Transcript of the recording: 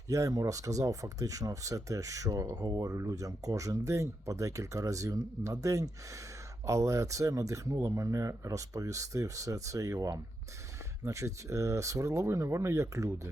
Я йому розказав фактично все те, що говорю людям кожен день, по декілька разів на день, але це надихнуло мене розповісти все це і вам. Значить, свердловини, вони як люди.